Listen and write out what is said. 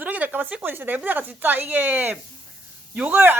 쓰레기 될까봐 씻고 있는데 냄새가 진짜 이게 욕을.